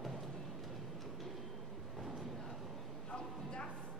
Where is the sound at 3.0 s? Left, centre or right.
Left.